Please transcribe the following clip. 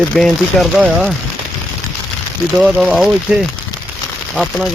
بینتی کردا ہویا وی دوا دو آؤ ایتھے اپنا۔